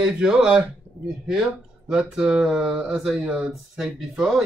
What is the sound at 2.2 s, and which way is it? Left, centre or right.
Speech, centre.